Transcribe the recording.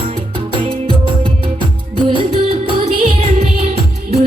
പുകഴ്ന്തോര്. Duldul കുതിരമേൽ.